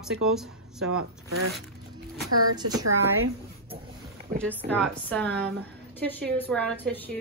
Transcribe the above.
Popsicles, so for her to try. We just got some tissues. We're out of tissues.